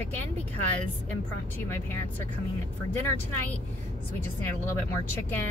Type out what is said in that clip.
Chicken because impromptu my parents are coming for dinner tonight, so we just need a little bit more chicken.